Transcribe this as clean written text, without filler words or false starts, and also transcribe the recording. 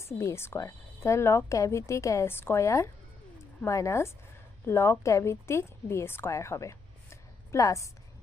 B square. তাহলে log কে ভিত্তিক এ square minus log কে ভিত্তিক বি স্কোয়ার হবে, প্লাস।